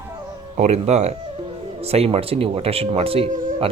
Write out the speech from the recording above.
ಅವರಿಂದ ಸೈನ್ ಮಾಡಿಸಿ, ನೀವು ಅಟೆಸ್ಟೆಡ್ ಮಾಡಿಸಿ.